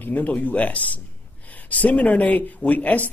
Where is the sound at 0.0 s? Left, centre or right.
Left.